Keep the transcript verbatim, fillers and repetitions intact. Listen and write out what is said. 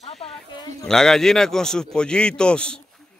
La gallina con sus pollitos.